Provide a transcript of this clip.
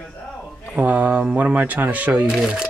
What am I trying to show you here?